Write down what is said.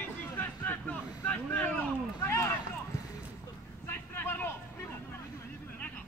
Stai stretto, stai stretto, stai stretto! Stai stretto!